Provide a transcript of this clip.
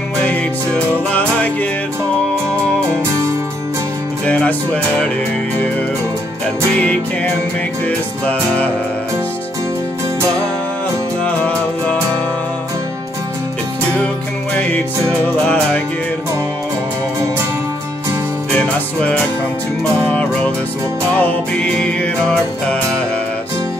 Wait till I get home, then I swear to you that we can make this last. La la la. If you can wait till I get home, then I swear come tomorrow this will all be in our past.